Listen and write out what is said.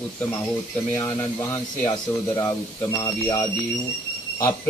මහෝත්තමයාණන් වහන්සේ, යසෝදරා උත්තමාවිය ආදී වූ.